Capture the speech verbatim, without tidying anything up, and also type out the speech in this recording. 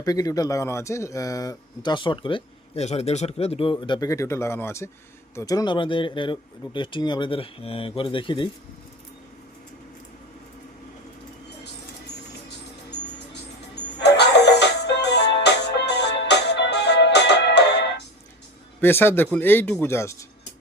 Packet tutor লাগানো আছে, চারশো ওয়াট করে, এ সরি দেড়শো ওয়াট করে দুটো প্যাকেট টিউটার লাগানো আছে। তো চলুন আপনাদের একটু টেস্টিং আপনাদের করে দেখিয়ে দিই। প্রেশার দেখুন এইটুকু জাস্ট।